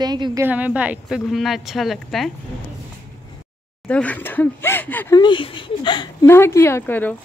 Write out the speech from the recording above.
क्योंकि हमें बाइक पे घूमना अच्छा लगता है। तो ना किया करो।